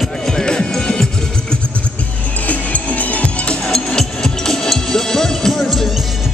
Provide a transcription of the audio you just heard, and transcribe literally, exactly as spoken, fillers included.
The first person.